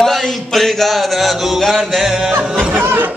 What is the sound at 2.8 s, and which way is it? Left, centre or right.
Music, right.